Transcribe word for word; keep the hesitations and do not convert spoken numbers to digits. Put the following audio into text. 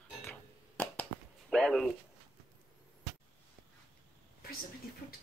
Dolly. Press it with your foot.